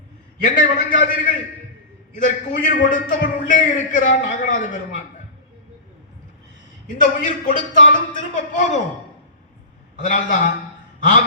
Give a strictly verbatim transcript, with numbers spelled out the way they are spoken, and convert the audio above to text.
என்னை வணங்காதீர்கள், இதற்கு உயிர் கொடுத்தவன் உள்ளே இருக்கிறான் நாகநாத பெருமான். இந்த உயிர் கொடுத்தாலும் திரும்ப போகும். அதனால்தான்.